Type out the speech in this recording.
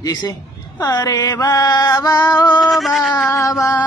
जैसे अरे बाबा ओ बाबा।